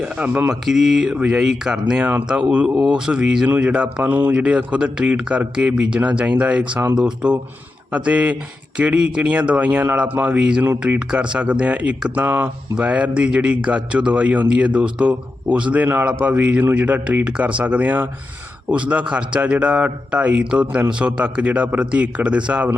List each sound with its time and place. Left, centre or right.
0.0 s a man's voice: centre
0.6 s a man's voice: centre
2.6 s a man's voice: centre